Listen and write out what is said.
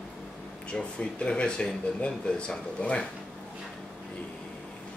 Yo fui 3 veces intendente de Santo Tomé y